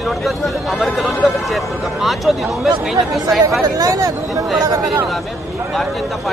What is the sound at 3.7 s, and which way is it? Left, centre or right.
Speech, right.